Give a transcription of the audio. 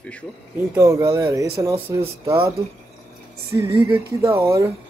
Fechou? Então, galera, esse é o nosso resultado. Se liga que da hora.